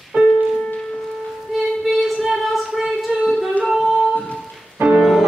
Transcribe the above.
In peace let us pray to the Lord.